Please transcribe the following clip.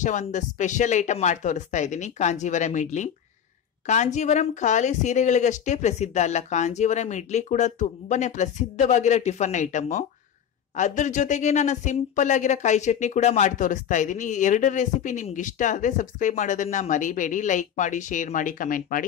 ಒಂದು special item ಮಾಡಿ ತೋರಿಸ್ತಾ ಇದ್ದೀನಿ, ಕಾಂಜೀವರಂ ಇಡ್ಲಿ. ಕಾಂಜೀವರಂ ಖಾಲಿ ಸೀರೆಗಳಿಗಷ್ಟೇ ಪ್ರಸಿದ್ಧ ಅಲ್ಲ, ಕಾಂಜೀವರಂ ಇಡ್ಲಿ ಕೂಡ ತುಂಬಾನೇ ಪ್ರಸಿದ್ಧವಾಗಿರೋ ಟಿಫನ್ ಐಟಮ್ಮು. ಅದ್ರ ಜೊತೆಗೆ ನಾನು ಸಿಂಪಲ್ ಆಗಿರೋ ಕಾಯಿ ಚಟ್ನಿ ಕೂಡ ಮಾಡಿ ತೋರಿಸ್ತಾ ಇದ್ದೀನಿ. ಎರಡು ರೆಸಿಪಿ ನಿಮ್ಗೆ ಇಷ್ಟ ಆದರೆ ಸಬ್ಸ್ಕ್ರೈಬ್ ಮಾಡೋದನ್ನ ಮರಿಬೇಡಿ. ಲೈಕ್ ಮಾಡಿ, ಶೇರ್ ಮಾಡಿ, ಕಮೆಂಟ್ ಮಾಡಿ.